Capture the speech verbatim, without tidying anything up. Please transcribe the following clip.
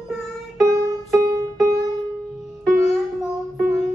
Hai con xin quay, hai con phải.